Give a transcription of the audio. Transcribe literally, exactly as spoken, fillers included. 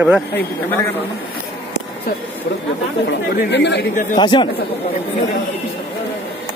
Kasim.